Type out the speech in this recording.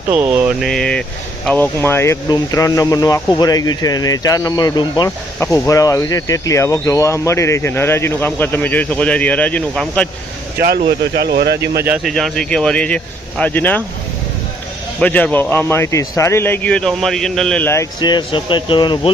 હતો અને આવકમાં એક ડૂમ 3 નંબરનું આખું ભરાઈ ગયું છે અને 4 નંબરનું ડૂમ પણ આખું ભરાવા આવ્યું છે. તેટલી આવક જોવા મળી રહી છે અને હરાજીનું કામકાજ તમે જોઈ શકો છો. હજી હરાજીનું કામકાજ ચાલુ હોય તો ચાલો હરાજીમાં જાસી જાણસી કેવા રહે છે આજના બજાર ભાવ. આ માહિતી સારી લાગી હોય તો અમારી ચેનલને like, share, subscribe કરવાનું ભૂલ.